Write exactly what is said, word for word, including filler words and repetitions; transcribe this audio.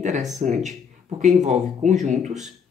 Interessante porque envolve conjuntos.